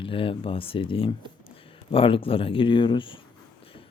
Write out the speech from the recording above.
Bahsedeyim. Varlıklara giriyoruz.